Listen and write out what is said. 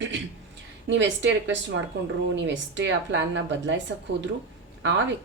ನೀವೆಷ್ಟೇ request ಮಾಡಿಕೊಂಡ್ರು, ನೀವೆಷ್ಟೇ ಆ ಪ್ಲ್ಯಾನ್ನ ಬದಲಾಯಿಸೋಕ್ಕೆ ಹೋದರೂ ಆ ವ್ಯಕ್ತಿ.